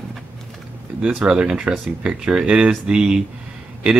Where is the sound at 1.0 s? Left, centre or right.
Right.